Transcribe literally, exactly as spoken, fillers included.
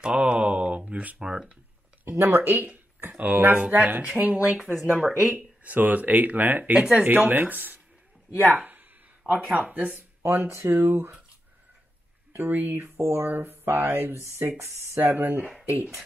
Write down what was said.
Oh, you're smart. Number eight. Now that Oh, okay. the chain length is number eight. So it's eight, eight, It says eight don't. lengths? Yeah. I'll count this. One, two, three, four, five, six, seven, eight.